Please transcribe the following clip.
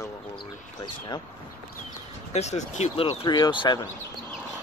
Will replace now. This is cute little 307.